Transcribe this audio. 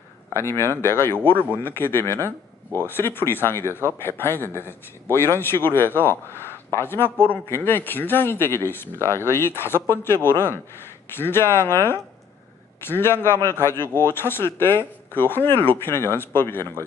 아니면 내가 요거를 못 넣게 되면은 뭐 3풀 이상이 돼서 배판이 된다든지 뭐 이런 식으로 해서 마지막 볼은 굉장히 긴장이 되게 돼 있습니다. 그래서 이 다섯 번째 볼은 긴장감을 가지고 쳤을 때 그 확률을 높이는 연습법이 되는 거죠.